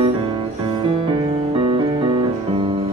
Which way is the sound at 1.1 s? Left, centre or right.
Centre.